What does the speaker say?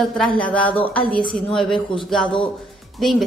Trasladado al 19 Juzgado de